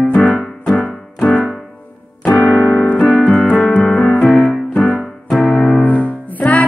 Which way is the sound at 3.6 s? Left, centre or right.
Centre.